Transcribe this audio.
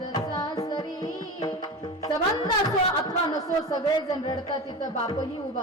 सासरी. संबंध असो अथवा नसो, सगळेजण रडतात, तिथं बापही उभा.